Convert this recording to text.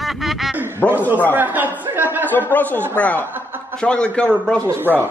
Brussels sprout. It's a Brussels sprout. Chocolate covered Brussels sprout.